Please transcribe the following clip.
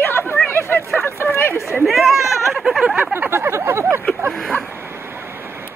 Operation Transformation! Yeah!